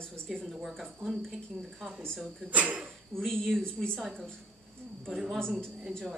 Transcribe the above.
Was given the work of unpicking the cotton so it could be reused, recycled, but it wasn't enjoyed.